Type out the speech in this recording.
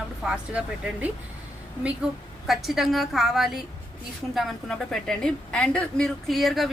ఫాస్ట్గా పెట్టండి. మీకు ఖచ్చితంగా కావాలి తీసుకుంటాం అనుకున్నప్పుడు పెట్టండి. అండ్ మీరు క్లియర్గా.